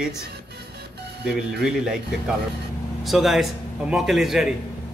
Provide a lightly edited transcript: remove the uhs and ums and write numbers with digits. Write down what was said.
Kids, they will really like the color. So guys, our mocktail is ready.